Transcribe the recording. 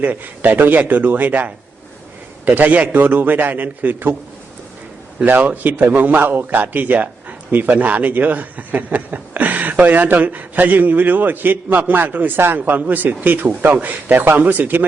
รื่อยๆแต่ต้องแยกตัวดูให้ได้ แต่ถ้าแยกตัวดูไม่ได้นั้นคือทุกข์ แล้วคิดไปมากๆโอกาสที่จะมีปัญหาเนี่ยเยอะ เพราะฉะนั้นต้องถ้ายิ่งไม่รู้ว่าคิดมากๆต้องสร้างความรู้สึกที่ถูกต้อง แต่ความรู้สึกที่ไม่